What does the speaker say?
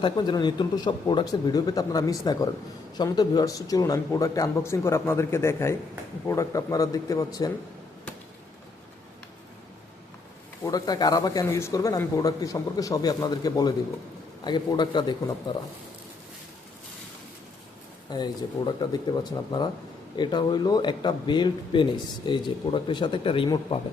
থাকবেন যেন নিত্য নতুন সব প্রোডাক্টসের ভিডিও পেতে আপনারা মিস না করেন। সম্মানিত ভিউয়ার্স, চলুন আমি প্রোডাক্টটা আনবক্সিং করে আপনাদেরকে দেখাই। প্রোডাক্ট আপনারা দেখতে পাচ্ছেন। প্রোডাক্টটা কারা বা কেন ইউজ করবেন আমি প্রোডাক্টটি সম্পর্কে সবই আপনাদেরকে বলে দিব। আগে প্রোডাক্টটা দেখুন আপনারা। এই যে প্রোডাক্টটা দেখতে পাচ্ছেন আপনারা, এটা হইলো একটা বেল্ট পেনিস। এই যে প্রোডাক্টের সাথে একটা রিমোট পাবেন।